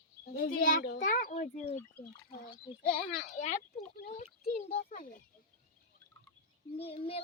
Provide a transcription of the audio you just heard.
এই যে একটা, ওই যে ওই যে। হ্যাঁ, এক পুকুরে তিনটা পানি আছে।